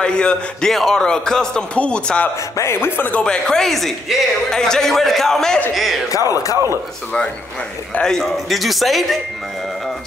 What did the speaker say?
Right here, then order a custom pool top. Man, we finna go back crazy. Yeah. Hey, Jay, you ready to call Magic? Yeah. Call her, call her. It's a lot, man. Hey, did you save it? Nah.